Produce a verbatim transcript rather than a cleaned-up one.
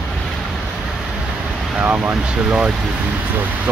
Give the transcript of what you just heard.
Ja, manche Leute sind so.